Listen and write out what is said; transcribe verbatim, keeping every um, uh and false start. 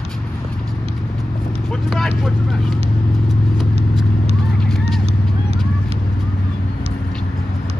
Watch your back, watch your back.